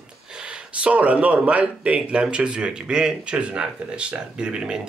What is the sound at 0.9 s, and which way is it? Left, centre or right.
Speech, right.